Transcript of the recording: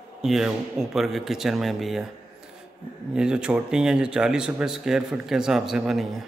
ये ऊपर के किचन में भी है। ये जो छोटी हैं ये 40 रुपये स्क्वायर फीट के हिसाब से बनी है।